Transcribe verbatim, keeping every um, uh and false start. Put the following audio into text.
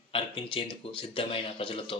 అర్పించేందుకు సిద్ధమైన ప్రజలతో.